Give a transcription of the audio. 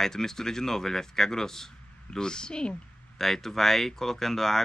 Aí tu mistura de novo, ele vai ficar grosso, duro. Sim. Daí tu vai colocando água.